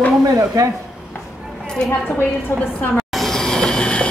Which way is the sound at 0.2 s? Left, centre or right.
Right.